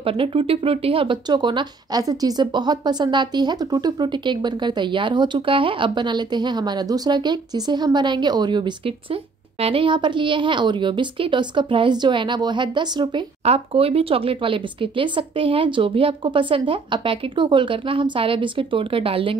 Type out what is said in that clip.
पर ना tutti frutti है और बच्चों को ना ऐसी चीज़ें बहुत पसंद आती है। तो tutti frutti cake बनकर तैयार हो चुका है। अब बना लेते हैं हमारा दूसरा केक, जिसे हम बनाएंगे ओरियो बिस्किट से। मैंने यहाँ पर लिए हैं ओरियो बिस्किट और उसका प्राइस जो है ना वो है 10 रुपये। आप कोई भी चॉकलेट वाले बिस्किट ले सकते हैं, जो भी आपको पसंद है। अब पैकेट को खोल कर ना हम सारे बिस्किट तोड़कर डाल देंगे।